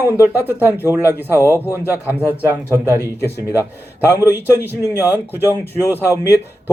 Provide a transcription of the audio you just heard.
온돌 따뜻한 겨울나기 사업 후원자 감사장 전달이 있겠습니다. 다음으로 2026년 구정 주요 사업 및